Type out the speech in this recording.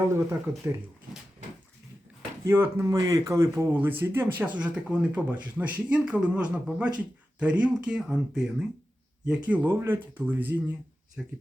Отак от тарілки. І от ми, коли по вулиці йдемо, зараз вже такого не побачиш. Але ще інколи можна побачити тарілки, антени, які ловлять телевізійні всякі.